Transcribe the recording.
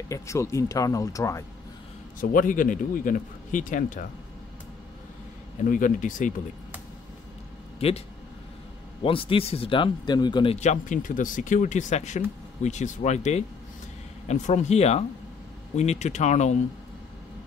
Actual internal drive. So what are you going to do? We're going to hit enter and we're going to disable it. Good. Once this is done, then we're going to jump into the security section, which is right there. And from here, we need to turn on.